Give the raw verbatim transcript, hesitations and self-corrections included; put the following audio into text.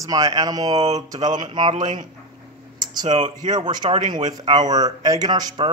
Is my animal development modeling. So here we're starting with our egg and our sperm.